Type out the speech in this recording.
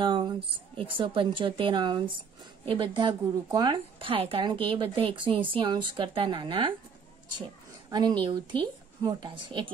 અંશ, 175 અંશ, એ બધા ગુરુકોણ થાય, કારણ કે એ બધા 180 અંશ કરતાં નાના છે અને 90થી મોટા છે એટલે.